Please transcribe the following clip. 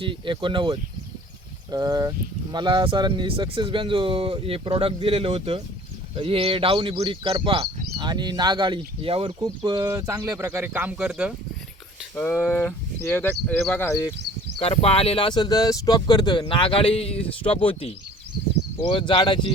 89. मला सरांनी success banjo हे प्रॉडक्ट दिलेलं होतं. हे डावणी बुरी करपा आणि नागाळी यावर खूप चांगल्या प्रकारे काम करतं. हे बघा, हे करपा आलेला असेल तर स्टॉप करतं, नागाळी स्टॉप होती व झाडाची.